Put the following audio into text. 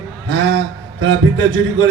হ্যাঁ, তারা বিদ্যা চুরি করে।